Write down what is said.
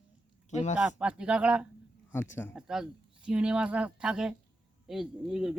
কি মাছ? পাতি কাঁকড়া। আচ্ছা। একটা চিংড়ি মাছ থাকে এই।